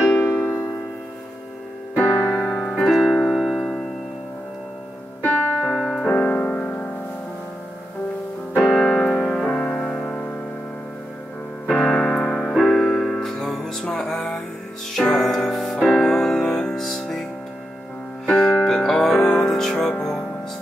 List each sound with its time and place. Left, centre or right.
2.0 s keyboard: left
2.3 s keyboard: left
2.9 s music: centre
5.2 s music: left
5.7 s keyboard: centre
6.1 s music: left
8.6 s keyboard: centre
9.4 s music: centre
11.7 s keyboard: centre
12.5 s music: centre
16.8 s music: centre
18.2 s music: centre